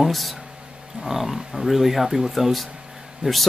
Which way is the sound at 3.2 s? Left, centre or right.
Right.